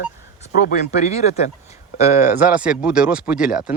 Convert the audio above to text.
Спробуємо перевірити зараз, як буде розподіляти.